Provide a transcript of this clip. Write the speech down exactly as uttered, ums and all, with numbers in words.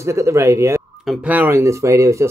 Look at the radio, and powering this radio is just